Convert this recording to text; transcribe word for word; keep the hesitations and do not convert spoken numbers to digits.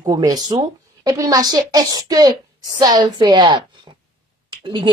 Komès ou, epi l mache, èske sa l fè a, li gen.